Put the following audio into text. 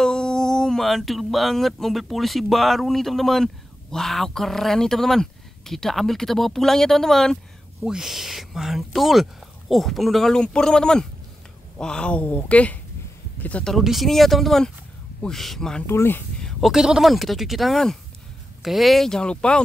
Oh, mantul banget mobil polisi baru nih teman-teman. Wow, keren nih teman-teman. Kita ambil, kita bawa pulang ya teman-teman. Wih, mantul. Oh, penuh dengan lumpur teman-teman. Wow, oke. Kita taruh di sini ya teman-teman. Wih, mantul nih. Oke teman-teman, kita cuci tangan. Oke, jangan lupa.